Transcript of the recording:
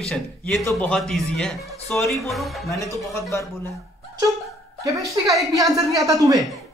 ये तो बहुत इजी है, सॉरी बोलो, मैंने तो बहुत बार बोला है। चुप, केमिस्ट्री का एक भी आंसर नहीं आता तुम्हें।